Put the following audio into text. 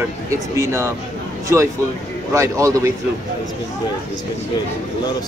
It's been a joyful ride all the way through. It's been great. It's been great. A lot of